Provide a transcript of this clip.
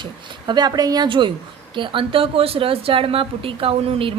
હવે આપણે અહીંયા જોયું કે અંતઃકોશ રસજાળમાં પુટિકાઓનું નિર્માણ.